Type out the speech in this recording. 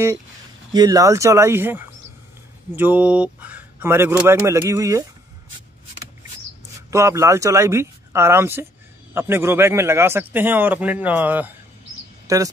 ये लाल चौलाई है जो हमारे ग्रो बैग में लगी हुई है, तो आप लाल चौलाई भी आराम से अपने ग्रो बैग में लगा सकते हैं और अपने टेरेस।